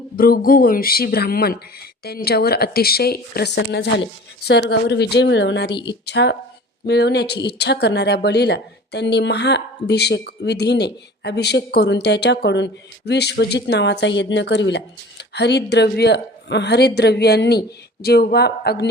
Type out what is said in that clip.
भृगुवंशी ब्राह्मण त्यांच्यावर अतिशय प्रसन्न झाले. स्वर्गावर विजय मिळवण्याची इच्छा करणाऱ्या बळीला त्यांनी महाभिषेक विधीने अभिषेक करून त्याच्याकडून विश्वजित नावाचा यज्ञ करविला. हरिद्रव्यांनी जेव्हा अग्नी.